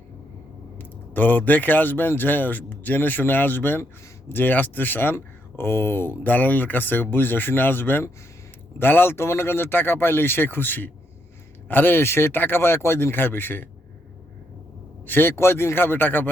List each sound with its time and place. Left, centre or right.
0.8 s speech: left
15.0 s speech: left